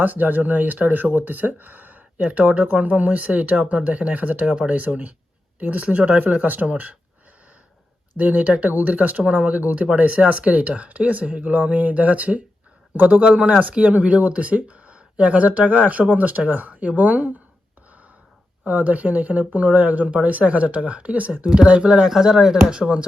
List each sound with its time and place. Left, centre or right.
0.0 s speech: right
8.2 s speech: right
18.6 s speech: right
21.4 s speech: right
22.0 s speech: centre